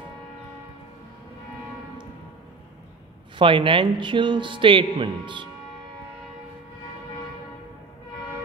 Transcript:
Financial statements.